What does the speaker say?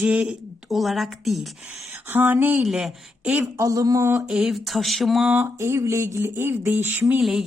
C olarak değil. Hane ile ev alımı, ev taşıma, evle ilgili ev değişimi ile ilgili.